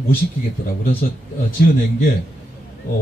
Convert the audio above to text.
못 시키겠더라고요. 그래서 지어낸 게.